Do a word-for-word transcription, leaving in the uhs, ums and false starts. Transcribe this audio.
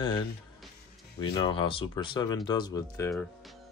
And we know how Super seven does with their